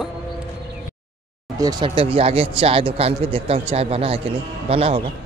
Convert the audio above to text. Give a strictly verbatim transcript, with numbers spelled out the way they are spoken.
देख सकते हैं अभी आगे चाय दुकान पे, देखता हूँ चाय बना है कि नहीं, बना होगा।